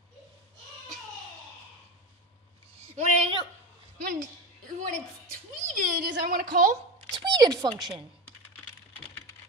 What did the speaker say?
When it's tweeted is I want to call tweeted function.